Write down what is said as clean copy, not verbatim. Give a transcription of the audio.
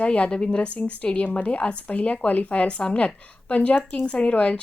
यादविंद्र सिंग स्टेडियममध्ये आज पहिल्या क्वालिफायर सामन्यात पंजाब किंग्स आणि रॉयल.